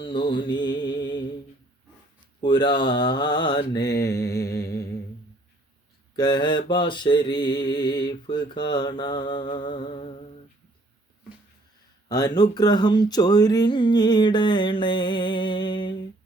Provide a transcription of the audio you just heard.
നീ പുരാനേ കഅബ ശരീഫ് കാണാൻ. അനുഗ്രഹം ചൊരിഞ്ഞിടണേ.